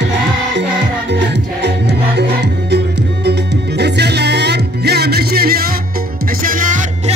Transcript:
Wä cɛ lar lia̱a̱ mɛ ciɛ lia̱a̱. Ɛ cɛ lar lia̱a̱